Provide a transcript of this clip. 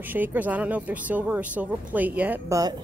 Shakers, I don't know if they're silver or silver plate yet, but